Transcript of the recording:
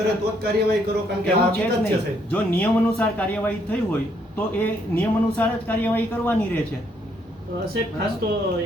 કરે તો જ કાર્યવાહી કરો, કારણ કે આ એવું છે જ નહીં. હકીકત છે સાહેબ. જો નિયમ અનુસાર કાર્યવાહી થઈ હોય તો એ નિયમ અનુસાર જ કાર્યવાહી કરવાની રહે છે. સાહેબ, ખાસ તો.